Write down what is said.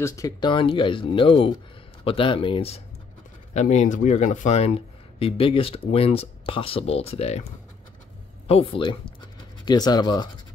Just kicked on. You guys know what that means. That means we are going to find the biggest wins possible today. Hopefully, get us out of a